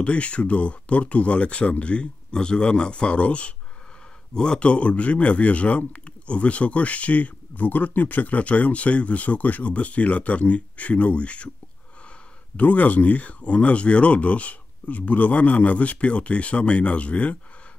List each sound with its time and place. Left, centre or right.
0.0 s speech: left
12.5 s speech: left